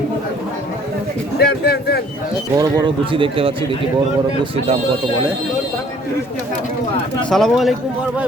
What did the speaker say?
বড় বড় গুছি দেখতে পাচ্ছি, দেখি বড় বড় গুছির দাম কত বলে। সালামু আলাইকুম বড় ভাই।